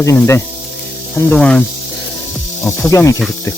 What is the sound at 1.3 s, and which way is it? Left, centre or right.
Snake, centre.